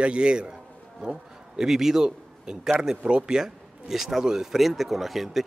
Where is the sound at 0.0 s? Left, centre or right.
Right.